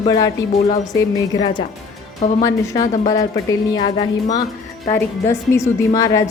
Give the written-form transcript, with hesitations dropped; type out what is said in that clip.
ધબડાટી બોલાવશે મેઘરાજા. હવામાન નિષ્ણાત અંબાલાલ પટેલની આગાહીમાં તારીખ 10મી સુધીમાં.